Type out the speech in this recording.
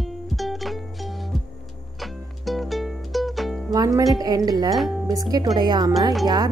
1 minute எண்டில் biscuit உடையாமல் யார்